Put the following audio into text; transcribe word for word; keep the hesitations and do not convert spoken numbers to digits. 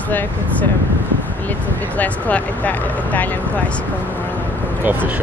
Like it's a little bit less cla- Ita- Italian classical, more like Coffee shop.